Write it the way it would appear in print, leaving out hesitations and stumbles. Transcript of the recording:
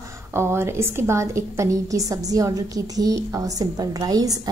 और इसके बाद एक पनीर की सब्ज़ी ऑर्डर की थी और सिंपल राइस।